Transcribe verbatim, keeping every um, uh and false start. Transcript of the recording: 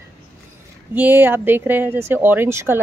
ये आप देख रहे हैं जैसे ऑरेंज कलर।